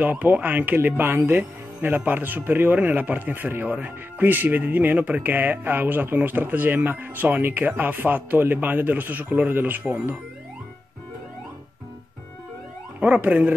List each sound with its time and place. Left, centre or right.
0.0 s speech: right
13.0 s speech: centre